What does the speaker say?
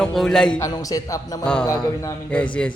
Kulay. Anong setup naman ang gagawin namin doon. Yes.